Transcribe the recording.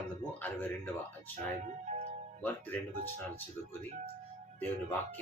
గ్రంథము 62వ అధ్యాయము మొదటి రెండు వచనాలు చదువుకుని దేవుని వాక్య.